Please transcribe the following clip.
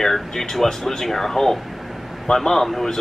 Due to us losing our home. My mom, who is